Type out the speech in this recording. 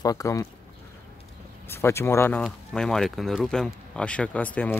Să facem o rană mai mare când îl rupem, așa că asta e momentul.